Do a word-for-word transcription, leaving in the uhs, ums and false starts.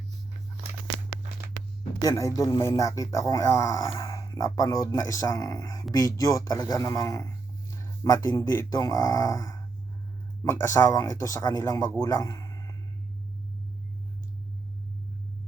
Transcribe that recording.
Yan idol, may nakita akong ah, napanood na isang video, talaga namang matindi itong ah, mag-asawang ito sa kanilang magulang.